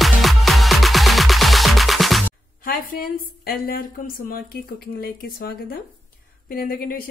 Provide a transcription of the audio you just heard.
Hi friends, എല്ലാവർക്കും സുമാക്കി കുക്കിങ്ങിലേക്ക് സ്വാഗതം. പിന്നെ എന്തൊക്കെയുണ്ട്?